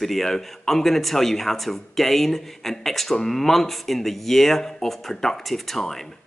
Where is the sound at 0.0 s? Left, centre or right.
Centre.